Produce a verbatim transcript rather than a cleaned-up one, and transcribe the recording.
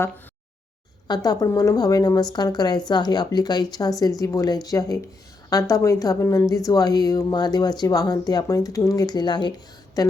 आता आपण मनोभावे नमस्कार करायचा आहे. आपली काही इच्छा असेल ती बोलायची आहे. आता आपण इथं आपण नंदी जो आहे महादेवाचे वाहन ते आपण इथे ठेवून घेतलेलं आहे. त्यांना.